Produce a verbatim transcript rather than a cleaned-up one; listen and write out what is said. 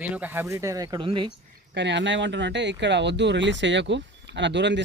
దీని ఒక habitat area ఇక్కడ ఉంది. కానీ అన్న ఏమంటున్నా అంటే ఇక్కడ వద్దు, రిలీజ్ చేయకు అన్న, దూరం.